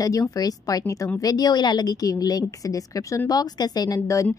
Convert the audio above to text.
Yung first part nitong video, ilalagay ko yung link sa description box kasi nandun.